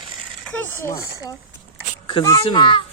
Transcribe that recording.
Kız işi. Kız isim mi?